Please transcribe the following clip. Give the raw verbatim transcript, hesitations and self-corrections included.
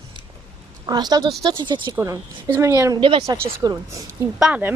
A stalo to sto třicet tři korun. My jsme měli jenom devadesát šest korun. Tím pádem.